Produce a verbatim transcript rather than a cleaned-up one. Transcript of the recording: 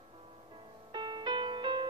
(no speech)